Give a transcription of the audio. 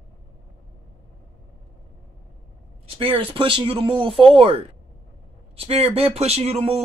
Spirit's pushing you to move forward. Spirit been pushing you to move.